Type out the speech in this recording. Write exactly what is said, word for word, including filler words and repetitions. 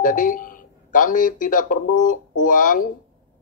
Jadi kami tidak perlu uang.